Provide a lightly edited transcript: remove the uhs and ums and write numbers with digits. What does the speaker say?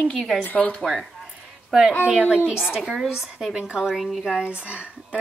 Think you guys both were. But they have like these stickers. They've been coloring, you guys.